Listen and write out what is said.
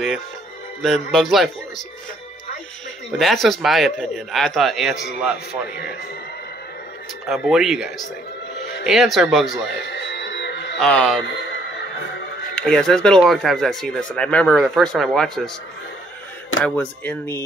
Than Bug's Life was. But that's just my opinion. I thought Antz is a lot funnier. But what do you guys think? Antz or Bug's Life? Yes, it's been a long time since I've seen this, and I remember the first time I watched this, I was in the